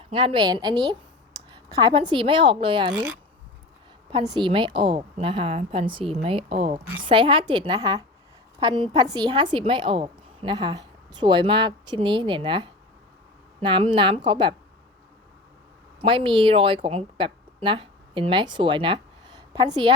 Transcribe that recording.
งานแหวนอันนี้ ขาย1,400ไม่ออกเลยอ่ะนี่1,400ไม่ออกนะคะ1,400ไม่ออกไซส์57นะคะ1,450ไม่ออกนะคะ สวยมากชิ้นนี้เนี่ยนะ น้ำเขาแบบ ไม่มีรอยของแบบนะ เห็นไหมสวยนะ1,400